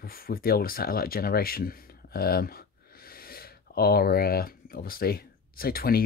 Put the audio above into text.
with the older satellite generation are obviously, say 20